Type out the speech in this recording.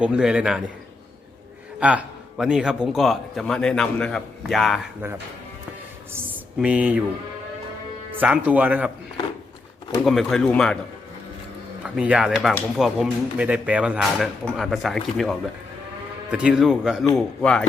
ผมเลยเลยนะนี่ อ่ะวันนี้ครับผมก็จะมาแนะนำนะครับ ยานะครับ มีอยู่ 3 ตัวนะครับ ผมก็ไม่ค่อยรู้มากหรอก มียาอะไรบ้าง ผมพอผมไม่ได้แปลภาษานะ ผมอ่านภาษาอังกฤษไม่ออกด้วย แต่ที่รู้ก็รู้ว่า